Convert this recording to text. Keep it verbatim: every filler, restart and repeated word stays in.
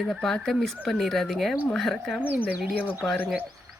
இதை பார்க்க மிஸ் பண்ணிடாதீங்க. மறக்காமல் இந்த வீடியோவை பாருங்கள்.